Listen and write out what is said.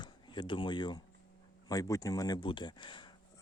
Я думаю, в майбутньому не буде.